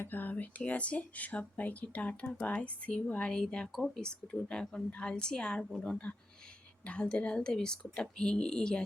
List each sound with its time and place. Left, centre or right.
0.0 s speech: left